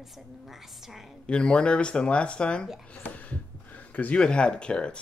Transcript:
Than last time. You're more nervous than last time? Yes. Because you had had carrots.